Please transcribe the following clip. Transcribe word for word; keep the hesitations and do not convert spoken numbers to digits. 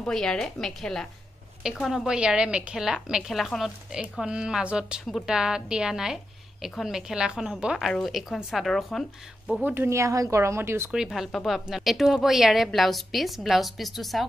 হ'ব ইয়াৰে মেখেলা। এইখন হ'ব ইয়াৰে মেখেলা। মেখেলাখনত এইখন মাজত বুটা দিয়া নাই। এইখন মেখেলাখন হ'ব আৰু এইখন চাদৰখন বহুত ধুনীয়া হয়, গৰমত ইউজ কৰি ভাল পাব আপোনাৰ। এইটো হ'ব ইয়াৰে blouse piece. Blouse পিচটো চাওক।